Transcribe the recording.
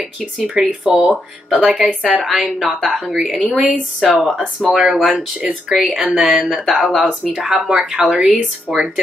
It keeps me pretty full, but like I said, I'm not that hungry anyways, so a smaller lunch is great, and then that allows me to have more calories for